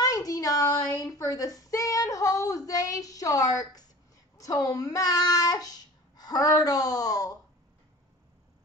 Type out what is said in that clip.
99 for the San Jose Sharks, Tomas Hertl.